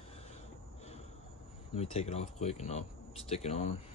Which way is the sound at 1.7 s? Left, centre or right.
Centre.